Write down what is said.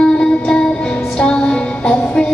On a dead star, every.